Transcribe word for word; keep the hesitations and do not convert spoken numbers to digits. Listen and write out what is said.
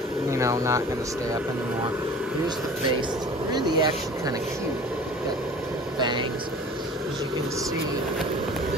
you know, not gonna stay up anymore. Here's the face. It's really actually kind of cute. Got fangs. As you can see,